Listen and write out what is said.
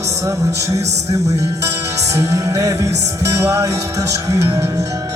Саме чистими в синім небі співають пташки.